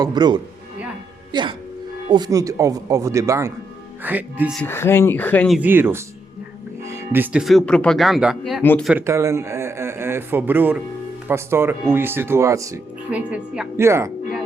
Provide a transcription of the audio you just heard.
Broer. Ja. Ja, hoeft niet over de bank. Dit is geen virus. Dit is te veel propaganda. Ja. Moet vertellen voor broer, pastoor, hoe is de situatie. Ik weet het, ja. Ja. Ja.